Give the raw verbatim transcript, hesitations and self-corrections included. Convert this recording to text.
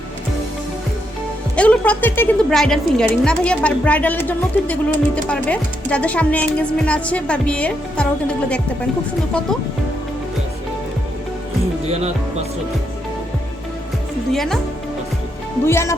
এগুলো প্রত্যেকটাই কিন্তু ব্রাইডাল ফিঙ্গারিং না ভাইয়া? ব্রাইডালের জন্য কিন্তু এগুলো নিতে পারবে। যাদের সামনে এঙ্গেজমেন্ট আছে বা বিয়ে, তারাও কিন্তু এগুলো দেখতে পারেন। খুব সুন্দর। কত? দুই আনা পাঁচ রতি। দুই আনা? পাঁচ রতি। দুই আনা।